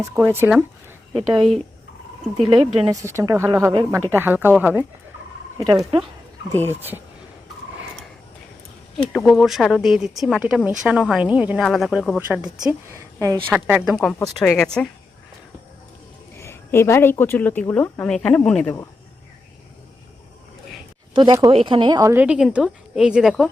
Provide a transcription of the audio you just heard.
করেছিলাম, এটা ওই দিলে ড্রেনেজ সিস্টেমটা ভালো হবে, মাটিটা হালকাও হবে। এটাও একটু দিয়ে দিচ্ছি। একটু গোবর সারও দিয়ে দিচ্ছি। মাটিটা মেশানো হয়নি, ওই জন্য আলাদা করে গোবর সার দিচ্ছি। এই সারটা একদম কম্পোস্ট হয়ে গেছে। এবার এই কচুরলতিগুলো আমি এখানে বুনে দেবো। তো দেখো এখানে অলরেডি কিন্তু এই যে দেখো।